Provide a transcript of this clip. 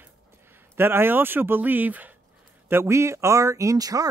That I also believe that we are in charge.